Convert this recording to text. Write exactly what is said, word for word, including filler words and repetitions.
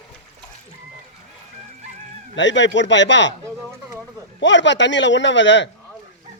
Life பாய் போடுப்பா, எப்பா போடுப்பா, தண்ணியில் ஒன்றா.